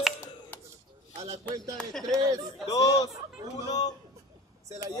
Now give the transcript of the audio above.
A la cuenta de 3, 2, 1. Se la lleva.